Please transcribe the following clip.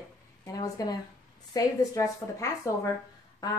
And I was gonna save this dress for the Passover.